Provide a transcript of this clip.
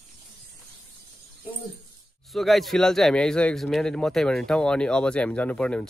So guys फिलहाल चाहिँ हामी आइसकेको छौँ यहाँनिर मत्याई भन्ने ठाउँ। अनि अब चाहिँ हामी जानुपर्ने हुन्छ।